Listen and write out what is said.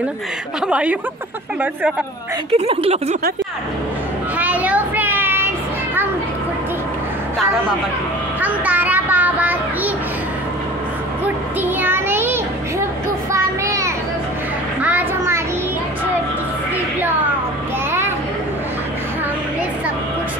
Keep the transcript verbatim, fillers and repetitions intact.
ना अब आई हूँ बस कितना क्लोज मारी। हेलो फ्रेंड्स, हम कुटी तारा बाबा की हम तारा बाबा की कुटियाँ नहीं गुफा में। आज हमारी छोटी सी ब्लॉग है, हमने सब कुछ।